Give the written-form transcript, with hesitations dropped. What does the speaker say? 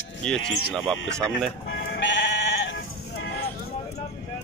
ये चीज़ जनाब आपके सामने।